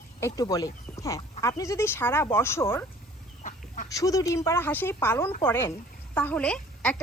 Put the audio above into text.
একটু বলি। হ্যাঁ, আপনি যদি সারা বছর শুধু ডিম পাড়া হাঁসেই পালন করেন তাহলে একটা